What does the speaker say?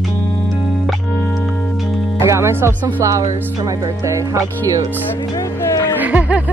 I got myself some flowers for my birthday. How cute. Happy birthday.